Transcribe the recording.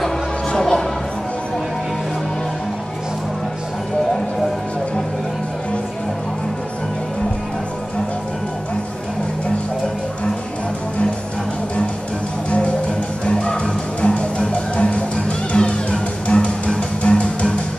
So.